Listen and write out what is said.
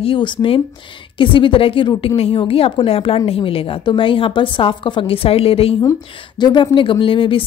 उसमें किसी भी तरह की रूटिंग नहीं होगी, आपको नया प्लांट नहीं मिलेगा। तो मैं यहाँ पर साफ का फंगिसाइड ले रही हूँ, जो मैं अपने गमले में भी।